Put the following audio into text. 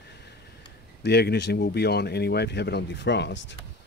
The air conditioning will be on anyway if you have it on defrost.